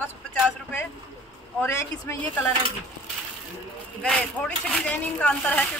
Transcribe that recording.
1250 रुपये। और एक इसमें ये कलर है जी ग्रे, थोड़ी सी डिजाइनिंग का अंतर है।